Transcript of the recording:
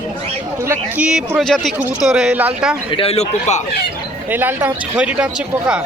এগুলা কি প্রজাতি কবুতর? এই লালটা? এটা হইলো কোকা। এই লালটা হচ্ছে, খয়েরিটা হচ্ছে কোকা।